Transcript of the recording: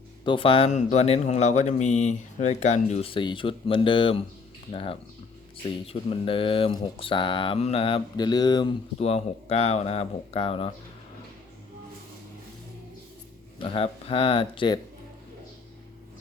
ตัวฟันตัวเน้นของเราก็จะมีด้วยกันอยู่ 4 ชุดเหมือนเดิมนะครับ 4 ชุดเหมือนเดิม 63 นะครับอย่าลืมตัว 69 นะครับ 69 เนาะ นะครับ 57